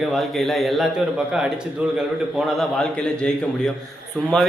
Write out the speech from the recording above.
வாழ்க்கையில் எல்லாத்தையும் ஒரு பக்கம் அடித்து தூள் கிளப்பிட்டு போனால் தான் வாழ்க்கையில் ஜெயிக்க முடியும். சும்மாவே.